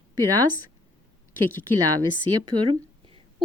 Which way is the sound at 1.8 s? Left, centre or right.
Centre.